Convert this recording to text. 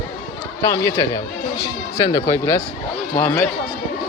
Tamam, yeter yavrum. Sen de koy biraz. Muhammed.